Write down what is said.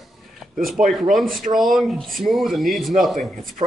This bike runs strong, smooth, and needs nothing. It's